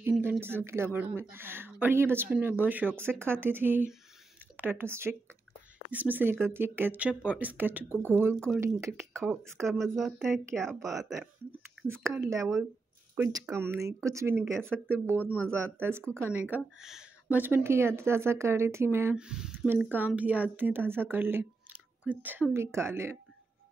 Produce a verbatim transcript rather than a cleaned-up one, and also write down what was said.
इन दोनों चीज़ों की लवर हूँ मैं। और ये बचपन में बहुत शौक़ से खाती थी पोटैटो स्टिक, इसमें से निकलती है केचप और इस केचप को घोल घोल करके खाओ, इसका मज़ा आता है, क्या बात है। इसका लेवल कुछ कम नहीं, कुछ भी नहीं कह सकते, बहुत मज़ा आता है इसको खाने का। बचपन की यादें ताज़ा कर रही थी मैं, मैंने काम भी यादें ताज़ा कर ले, कुछ हम भी खा ले।